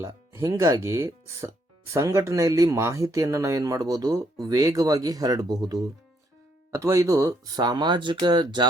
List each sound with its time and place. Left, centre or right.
0.0 s speech: centre